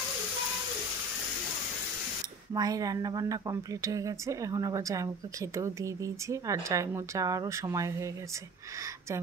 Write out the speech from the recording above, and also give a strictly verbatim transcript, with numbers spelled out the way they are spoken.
মায়ের রান্নাবান্না কমপ্লিট হয়ে গেছে, এখন আবার জামাইবাবুকে খেতেও দিয়ে দিয়েছি। আর জামাইবাবুর যাওয়ারও সময় হয়ে গেছে।